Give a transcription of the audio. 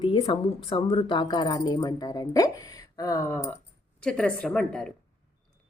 సంవృతాకారాన్ని ఏమంటారంటే చతురస్రం అంటారు.